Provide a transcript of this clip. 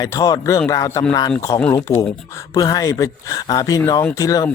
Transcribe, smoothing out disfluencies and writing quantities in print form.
ทอดเรื่องราวตำนานของหลวงปู่เพื่อให้ไป พี่น้องที่เริ่ม